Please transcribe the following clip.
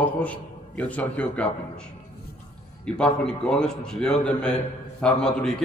Στόχος για τους αρχαιοκάπηλους. Υπάρχουν εικόνες που συνδέονται με θαυματουργικές.